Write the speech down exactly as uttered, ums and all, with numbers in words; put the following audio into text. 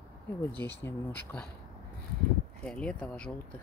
И вот здесь немножко фиолетово-желтых.